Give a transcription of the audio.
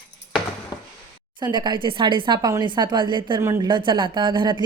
संध्याकाळचे 6:30 6:45 वाजले, तर म्हटलं चला आता घरातली.